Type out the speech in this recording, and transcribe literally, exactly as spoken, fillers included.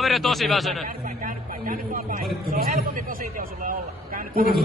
Kaveri on tosi väsynyt. Käänny päin, käänny päin, käänny vaan päin. Se on helpompi positio sulle olla. Käänny päin.